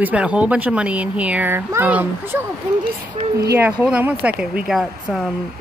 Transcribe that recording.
We spent a whole bunch of money in here. Mommy, could you open this for me? Yeah, hold on one second. We got some